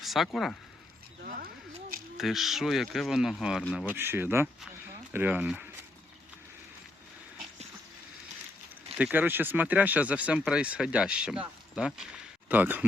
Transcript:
Сакура? Ти що, яке воно гарне вообще, да? Реально. Ты, короче, смотряща за всем происходящим. Да. Да? Так.